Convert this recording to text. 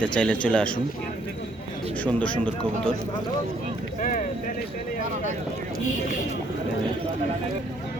চাইলে চলে আসুন, সুন্দর সুন্দর কবুতর।